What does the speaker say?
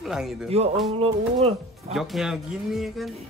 Pulang itu. Ya Allah, Ul. Joknya gini kan.